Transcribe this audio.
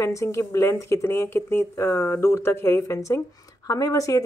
Fencing की length कितनी है, कितनी दूर तक है ये फेंसिंग। हमें बस ये।